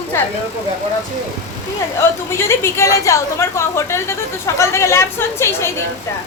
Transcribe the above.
যাবে। হোটেলেরও তো ব্যাপার আছে। ঠিক আছে। ও তুমি যদি বিকেলে যাও, তোমার হোটেলটা তো সকাল থেকে ল্যাপস হচ্ছেই সেই দিনটা।